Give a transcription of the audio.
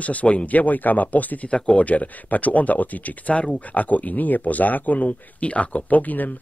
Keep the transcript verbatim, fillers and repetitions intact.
Sa svojim djevojkama postiti također, pa ću onda otići k caru, ako i nije po zakonu, i ako poginem,